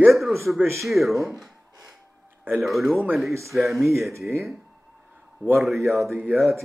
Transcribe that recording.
Yedrusu Beşirun el-ulum el-İslamiyeti ve riyadiyat.